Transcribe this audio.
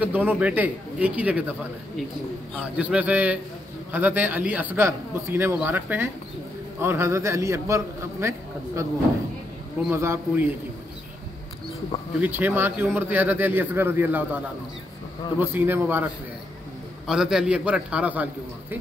दोनों बेटे एक ही जगह दफन है। एक ही। हाँ, जिसमें से हज़रत अली असगर वो सीने मुबारक पे हैं और हज़रत अली अकबर अपने कदमों में हैं। वो मज़ार पूरी एक ही होनी है, क्योंकि 6 माह की उम्र थी हज़रत अली असगर रज़ी अल्लाह ताला अन्हु, तो वो सीने मुबारक पे है। और हज़रत अली अकबर 18 साल की उम्र थी।